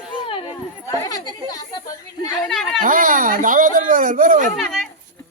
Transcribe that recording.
हा, डाव्या हातात बरोबर बरोबर.